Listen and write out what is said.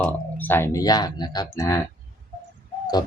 ใส่ไม่ยากนะครับนะ ก็